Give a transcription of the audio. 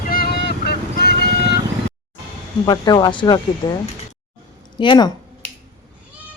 ಬಟ್ಟೆ ವಾಶಿಗೆ ಹಾಕಿದ್ದೆ. ಏನು?